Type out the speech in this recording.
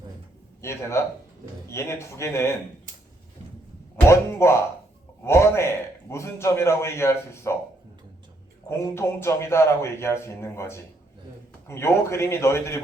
이해되나? 네. 얘네 두 개는 원과 원의 무슨 점이라고 얘기할 수 있어? 공통점. 공통점이다라고 얘기할 수 있는 거지. 네. 그럼 요 그림이 너희들이